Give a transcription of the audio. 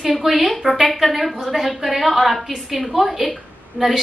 Skin को ये protect करने में बहुत ज्यादा हेल्प करेगा और आपकी स्किन को एक नरिश।